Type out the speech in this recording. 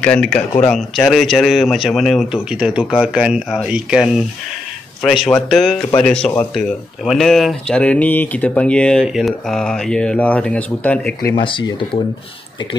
Dekat korang cara-cara macam mana untuk kita tukarkan ikan fresh water kepada salt water. Yang mana cara ni kita panggil ialah dengan sebutan aklimasi ataupun.